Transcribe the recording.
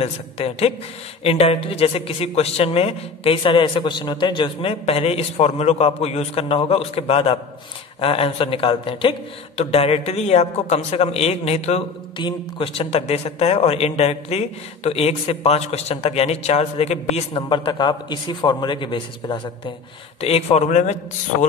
मिल सकते हैं। ठीक, इनडायरेक्टली जैसे किसी क्वेश्चन में कई सारे ऐसे क्वेश्चन होते हैं जो उसमें पहले इस फॉर्मूले को आपको यूज करना होगा, उसके बाद आप आंसर निकालते हैं। ठीक, तो डायरेक्टली ये आपको कम से कम एक नहीं तो 3 क्वेश्चन तक दे सकता है, और इनडायरेक्टली तो 1 से 5 क्वेश्चन तक, यानी 4 से लेकर 20 नंबर तक आप इसी फॉर्मूले के बेसिस पे ला सकते हैं। तो एक फॉर्मूले में 16